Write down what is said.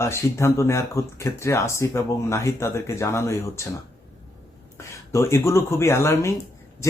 সিদ্ধান্ত নেওয়ার ক্ষেত্রে আসিফ এবং নাহিদ তাদেরকে জানানোই হচ্ছে না। তো এগুলো খুবই অ্যালার্মিং। যে।